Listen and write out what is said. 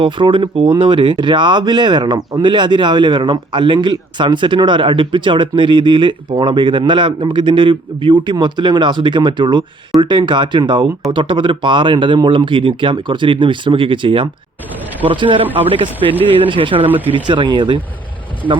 Of റോഡിന് പോകുന്നവർ രാവിലെ വരണം, ഒന്നില്ലേ അതിരാവിലെ വരണം, അല്ലെങ്കിൽ സൺസെറ്റിനോട് അടുപ്പിച്ച് അവിടെ എത്തുന്ന രീതിയിൽ പോകണം വൈകുന്നേരം. എന്നാലേ നമുക്ക് ഇതിന്റെ ഒരു ബ്യൂട്ടി മൊത്തത്തിൽ അങ്ങോട്ട് ആസ്വദിക്കാൻ പറ്റുള്ളൂ. Full time കാറ്റുണ്ടാവും. തൊട്ടപ്പുറത്തൊരു പാറയുണ്ട്, അതിന് മുകളിൽ നമുക്ക് ഇരിക്കാം, കുറച്ച് ഇരുന്ന് വിശ്രമിക്കുകയൊക്കെ ചെയ്യാം. കുറച്ച് നേരം അവിടെയൊക്കെ സ്പെൻഡ് ചെയ്തതിന് ശേഷമാണ് നമ്മൾ തിരിച്ചിറങ്ങിയത്.